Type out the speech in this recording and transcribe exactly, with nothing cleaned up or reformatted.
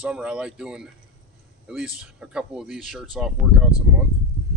Summer, I like doing at least a couple of these shirts off workouts a month.